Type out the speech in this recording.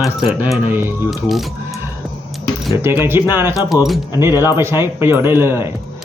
ารถ search ได้ใน YouTube เดี๋ยวเจอกันคลิปหน้านะครับผม อันนี้เดี๋ยวเราไปใช้ประโยชน์ได้เลย